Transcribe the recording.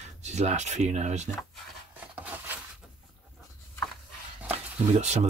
This is the last few now, isn't it? Then we got some of